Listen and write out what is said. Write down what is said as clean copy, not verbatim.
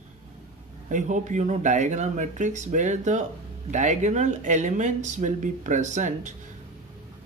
I hope you know diagonal matrix, where the diagonal elements will be present.